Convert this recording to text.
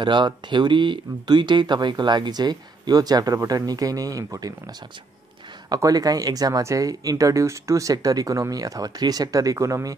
र theory दुइटै तपाईँको लागि चाहिँ यो च्याप्टरबाट निकै नै इम्पोर्टेन्ट हुनसक्छ। कहिलेकाहीँ एक्जाममा चाहिँ introduce to sector economy अथवा three sector economy.